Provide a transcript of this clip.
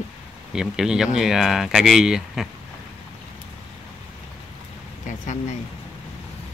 Giống kiểu như giống như kagi. Trà xanh này.